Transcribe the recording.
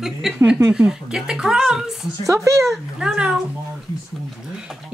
Get the crumbs. Sophia. No, no.